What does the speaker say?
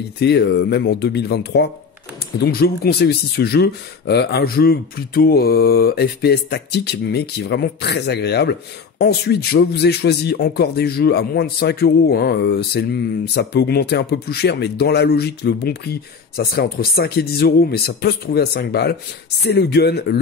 Même en 2023. Donc je vous conseille aussi ce jeu, un jeu plutôt FPS tactique, mais qui est vraiment très agréable. Ensuite, je vous ai choisi encore des jeux à moins de 5 euros, hein, ça peut augmenter un peu plus cher, mais dans la logique, le bon prix, ça serait entre 5 et 10 euros, mais ça peut se trouver à 5 balles. C'est le Gun.